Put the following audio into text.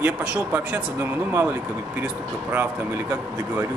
Я пошел пообщаться, думаю, ну мало ли, как бы переступка прав там, или как-то договорюсь.